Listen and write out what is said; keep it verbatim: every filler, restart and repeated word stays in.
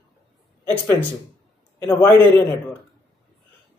expensive in a wide area network.